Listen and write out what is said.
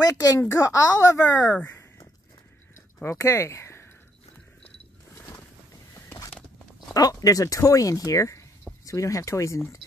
Wick and Oliver. Okay. Oh, there's a toy in here. So we don't have toys in.